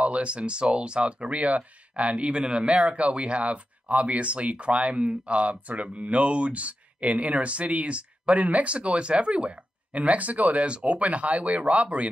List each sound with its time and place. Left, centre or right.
0.0 s speech: right